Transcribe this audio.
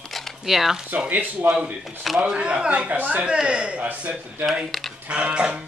Yeah. So it's loaded. It's loaded. I think I set the date, the time.